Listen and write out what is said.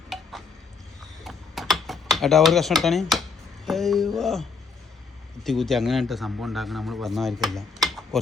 ഏട്ടാ ഒരു കഷ്ണം ഇട്ടാണേ. അയ്യോ, കുത്തി കുത്തി അങ്ങനെ ഇട്ട സംഭവം ഉണ്ടാക്കണം. നമ്മൾ പറഞ്ഞ.